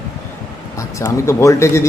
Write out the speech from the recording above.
আচ্ছা, আমি তো ভোল্টেজে।